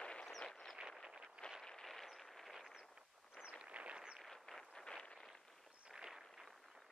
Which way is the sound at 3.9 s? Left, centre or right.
Right.